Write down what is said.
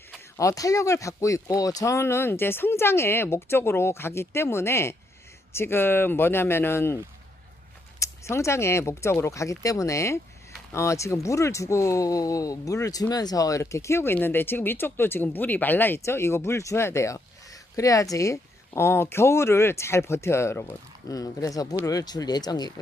탄력을 받고 있고, 저는 이제 성장의 목적으로 가기 때문에 지금 뭐냐면은 성장의 목적으로 가기 때문에 지금 물을 주면서 이렇게 키우고 있는데, 지금 이쪽도 지금 물이 말라 있죠? 이거 물 줘야 돼요. 그래야지 겨울을 잘 버텨요, 여러분. 그래서 물을 줄 예정이고요.